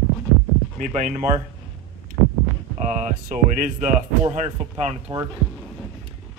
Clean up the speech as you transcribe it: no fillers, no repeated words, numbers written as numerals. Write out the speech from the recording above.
Made by Indmar. So it is the 400 foot-pound of torque.